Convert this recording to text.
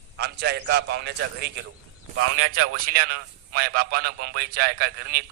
आमच्या एका पाहुण्याच्या घरी गेलो. पाहुण्याच्या वशिल्यानं माझ्या बापानं बंबईच्या एका गिरणीत.